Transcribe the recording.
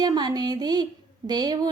అనేది దేవుని.